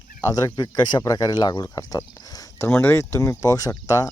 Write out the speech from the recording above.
अद्रक पीक कशा प्रकारे लागवड करतात. तर मंडळी, तुम्ही पाहू शकता.